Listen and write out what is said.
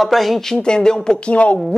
Para a gente entender um pouquinho alguns